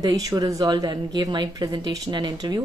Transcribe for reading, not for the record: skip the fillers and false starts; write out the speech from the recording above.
The issue resolved and gave my presentation and interview.